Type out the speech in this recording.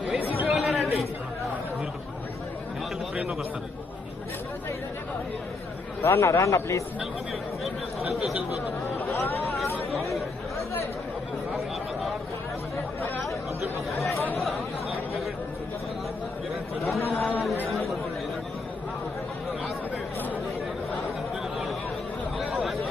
రాన్నా రాన్నా please.